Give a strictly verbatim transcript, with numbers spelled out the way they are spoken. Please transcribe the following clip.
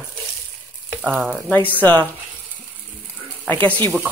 Uh, nice, uh, I guess you would